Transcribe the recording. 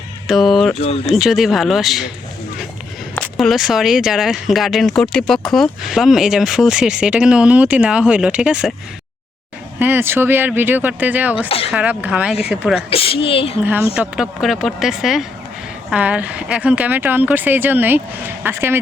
তো যদি ভালো আসে হলো, সরি যারা গার্ডেন কর্তৃপক্ষ, এই যে আমি ফুল ছিঁড়ছি, এটা কিন্তু অনুমতি নেওয়া হইলো, ঠিক আছে। হ্যাঁ, ছবি আর ভিডিও করতে যায় অবস্থা খারাপ, ঘামায় গেছে পুরা, ঘাম টপ টপ করে পড়তেছে। আর এখন ক্যামেরাটা অন করছে এই জন্যই আজকে আমি।